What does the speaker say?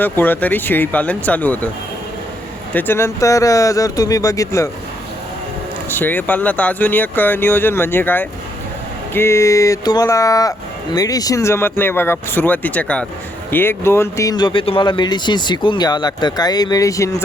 कुठंतरी शेळीपालन चालू होतं. त्याच्यानंतर जर तुम्ही बघितलं शेळीपालनात अजून एक नियोजन म्हणजे काय की तुम्हाला मेडिसिन जमत नाही बघा. सुरुवातीच्या काळात 1, 2, 3 झोपे तुम्हाला मेडिसिन शिकून घ्यावं लागतं. काही मेडिसिनचा.